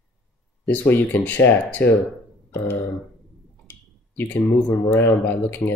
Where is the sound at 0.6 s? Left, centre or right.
Left.